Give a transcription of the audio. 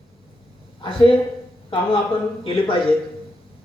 असे कामं आपण केले पाहिजेत.